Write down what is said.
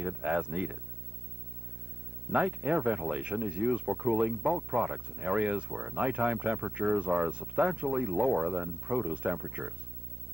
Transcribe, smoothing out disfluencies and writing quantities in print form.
As needed. Night air ventilation is used for cooling bulk products in areas where nighttime temperatures are substantially lower than produce temperatures.